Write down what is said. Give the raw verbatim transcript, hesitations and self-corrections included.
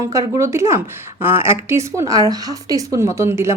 লঙ্কার গুঁড়ো দিলাম এক স্পুন, আর হাফ টি স্পুন মতন দিলাম।